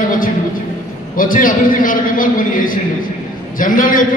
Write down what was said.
వచ్చిండు, వచ్చి అభివృద్ధి కార్యక్రమాలు కొన్ని చేసిండు. జనరల్గా.